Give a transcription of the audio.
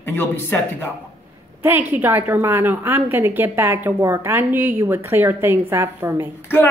And you'll be set to go. Thank you, Dr. Romano. I'm going to get back to work. I knew you would clear things up for me. Good.